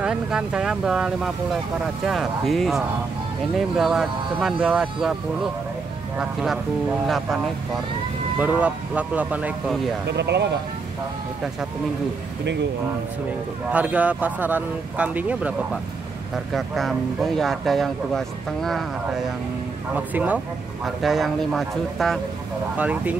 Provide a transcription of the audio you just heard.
Kan saya bawa 50 ekor aja habis. Ini cuman bawa 20, lagi laku 8 ekor. Baru laku 8 ekor. Iya. Udah berapa lama, Pak? Udah satu minggu. Seminggu. Seminggu. Harga pasaran kambingnya berapa, Pak? Harga kambing ya ada yang 2,5, ada yang maksimal, ada yang 5 juta. Paling tinggi.